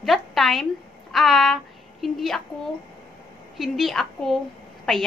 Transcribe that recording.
That time, hindi ako payat.